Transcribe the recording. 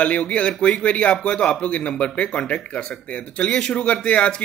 वाली होगी। अगर कोई क्वेरी आपको है तो आप लोग इन नंबर पे कांटेक्ट कर सकते हैं। तो चलिए शुरू करते हैं आज की।